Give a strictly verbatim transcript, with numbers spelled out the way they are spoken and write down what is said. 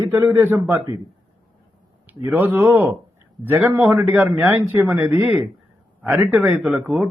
తెలుగుదేశం పార్టీది. ఈరోజు జగన్మోహన్ రెడ్డి గారు న్యాయం చేయమనేది అరటి రైతులకు.